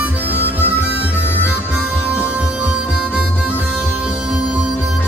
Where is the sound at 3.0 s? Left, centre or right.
Right.